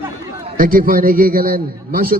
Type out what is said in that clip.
একটি পয়েন্ট এগিয়ে গেলেন মাসুদ।